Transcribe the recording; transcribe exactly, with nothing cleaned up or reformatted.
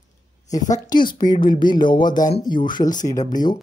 Effective speed will be lower than usual C W.